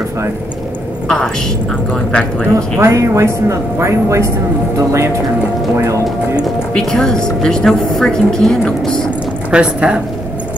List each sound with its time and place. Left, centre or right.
1.0 s a woman's voice: centre
2.5 s speech: right
6.7 s a woman's voice: centre
9.5 s speech: centre